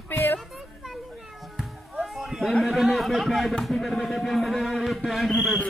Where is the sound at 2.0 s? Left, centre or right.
Centre.